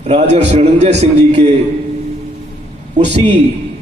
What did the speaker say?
राजर्षि रणंजय सिंह जी के उसी